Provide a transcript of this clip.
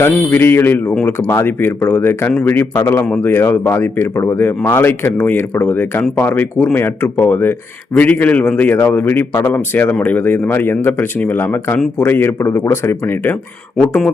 கண் விழிகளில் உங்களுக்கு பாதிப்பு ஏற்படுவது, கண் விழி படலம் வந்து ஏதாவது பாதிப்பு ஏற்படுவது, மாலை கண் நோய் ஏற்படுவது, கண் பார்வை கூர்மை அற்றுப்போவது, விழிகளில் வந்து ஏதாவது விழி படலம் சேதமடைவது, இந்த மாதிரி எந்த பிரச்சனையும் இல்லாமல் கண் புரை ஏற்படுவது கூட சரி பண்ணிட்டு ஒட்டுமொத்த.